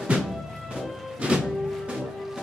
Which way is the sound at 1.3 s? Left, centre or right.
Right.